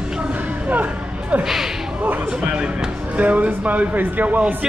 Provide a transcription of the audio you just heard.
Smiley face. Yeah, with a smiley face. Get well soon.